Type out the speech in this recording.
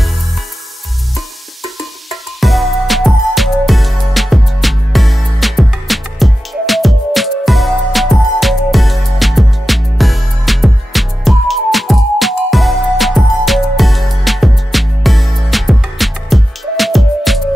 (no speech)